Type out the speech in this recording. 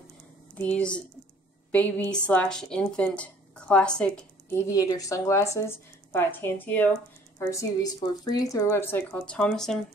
These baby slash infant classic aviator sunglasses by Tanteo. I received these for free through a website called Thomason.